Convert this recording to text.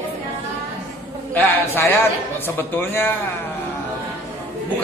Saya sebetulnya.